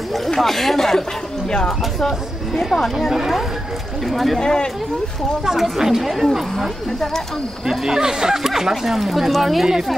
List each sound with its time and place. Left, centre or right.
0.4 s speech: centre
0.7 s speech: centre
1.5 s speech: left
2.0 s speech: centre
4.1 s speech: centre
4.4 s speech: left
5.8 s speech: centre
6.0 s speech: centre
7.6 s speech: centre